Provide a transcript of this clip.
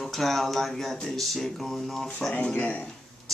Cloud Life got that shit going on. Fuck with it.